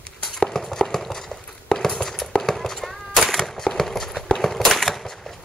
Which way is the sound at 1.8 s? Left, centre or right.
Centre.